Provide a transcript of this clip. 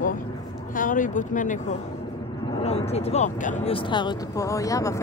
Här har det ju bott människor lång tid tillbaka, just här ute på Järvafältet.